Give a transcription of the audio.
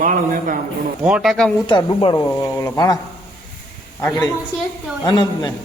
100% ઉતાર ડુબાડવો ઓલો ભાણા આગળ અનંતને.